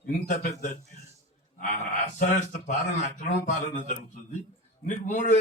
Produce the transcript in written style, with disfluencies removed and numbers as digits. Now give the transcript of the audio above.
ఇంత పెద్ద అస్తవ్యస్త పాలన, అక్రమ పాలన జరుగుతుంది. నీకు 3,000.